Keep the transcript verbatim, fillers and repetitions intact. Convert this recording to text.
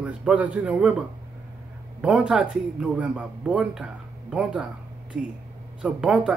Bonta T November. Bonta T November. Bonta. Bonta T. So Bonta.